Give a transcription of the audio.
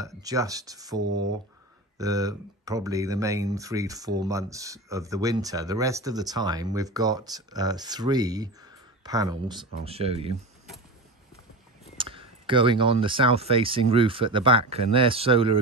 just for probably the main 3 to 4 months of the winter. The rest of the time we've got 3 panels, I'll show you, going on the south facing roof at the back, and they're solar.